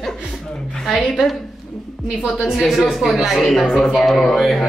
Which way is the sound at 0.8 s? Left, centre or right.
Centre.